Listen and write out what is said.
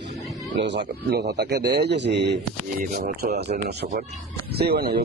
Los ataques de ellos y nosotros hacer nuestro fuerte. Sí, bueno, yo